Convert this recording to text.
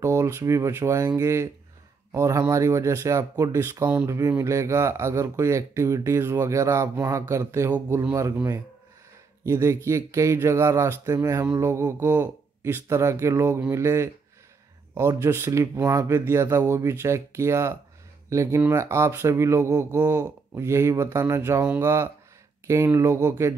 Tolls भी बचवाएंगे और हमारी वजह से आपको डिस्काउंट भी मिलेगा अगर कोई एक्टिविटीज़ वगैरह आप वहाँ करते हो गुलमर्ग में। ये देखिए कई जगह रास्ते में हम लोगों को इस तरह के लोग मिले और जो स्लिप वहाँ पे दिया था वो भी चेक किया। लेकिन मैं आप सभी लोगों को यही बताना चाहूँगा कि इन लोगों के।